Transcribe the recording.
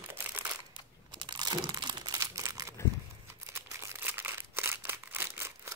(no speech)